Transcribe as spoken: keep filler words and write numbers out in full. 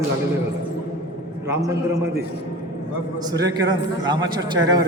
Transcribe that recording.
झालेले बघा. राम मंदिरामध्ये सूर्यकिरण रामाच्या चेहऱ्यावर.